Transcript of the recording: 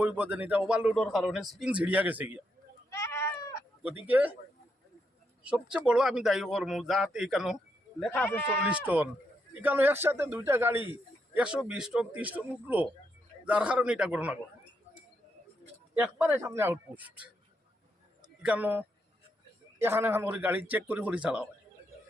কইব যে এটা ওভারলোডের কারণে স্প্রিং ছিড়িয়া গেছে গিয়া। গতিকে সবচেয়ে বড় আমি দায়ী করবো যাতে এখানে লেখা আছে 40 টন, এখানে একসাথে দুইটা গাড়ি 120 টন 30 টন উঠলো, যার কারণে এটা ঘটনা ঘটলো। একবারে সামনে আউটপোস্ট, এখানে এখানে এখান করে গাড়ি চেক করে করে চালা হয়।